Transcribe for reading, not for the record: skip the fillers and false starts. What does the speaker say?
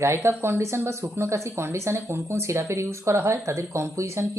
Dry calf condition বা শুকনো কাশি কন্ডিশনে কোন কোন সিরাপের ইউজ করা হয়, তাদের কম্পোজিশন কি।